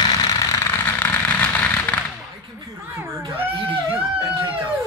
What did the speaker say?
Mycomputercareer.edu and take the